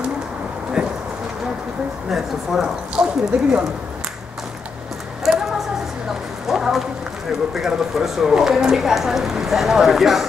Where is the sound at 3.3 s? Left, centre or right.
Centre.